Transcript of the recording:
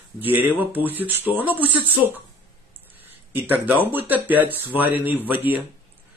Дерево пустит что? Оно пустит сок. И тогда он будет опять сваренный в воде.